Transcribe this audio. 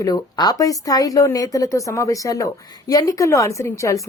ఆపై స్థాయిలో నేతలతో సమావేశాల్లో ఎన్నికల్లో అనుసరించాల్సిన.